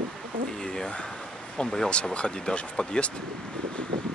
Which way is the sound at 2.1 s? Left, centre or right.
Left.